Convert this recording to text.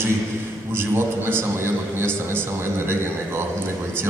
U životu ne samo jednog mjesta, ne samo jedne regije, nego i cijele.